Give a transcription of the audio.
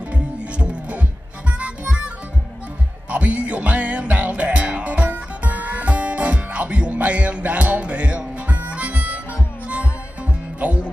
Please don't go. I'll be your man down there. I'll be your man down there. Lord.